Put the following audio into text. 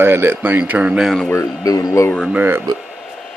I had that thing turned down to where it was doing lower than that, but.